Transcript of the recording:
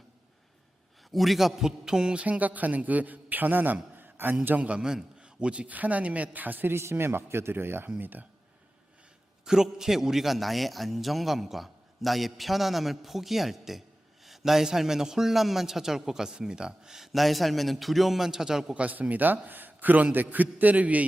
우리가 보통 생각하는 그 편안함, 안정감은 오직 하나님의 다스리심에 맡겨드려야 합니다. 그렇게 우리가 나의 안정감과 나의 편안함을 포기할 때 나의 삶에는 혼란만 찾아올 것 같습니다. 나의 삶에는 두려움만 찾아올 것 같습니다. 그런데 그때를 위해